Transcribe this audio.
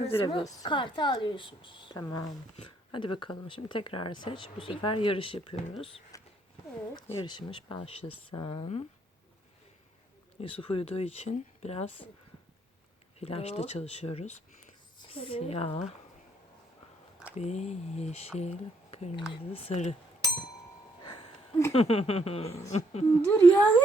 Zile basıyor. Kartı alıyorsunuz. Tamam. Hadi bakalım. Şimdi tekrar seç. Bu sefer yarış yapıyoruz. Evet. Yarışımız başlasın. Yusuf uyuduğu için biraz flaşla çalışıyoruz. Sarı. Siyah ve yeşil, kırmızı, sarı. Dur ya.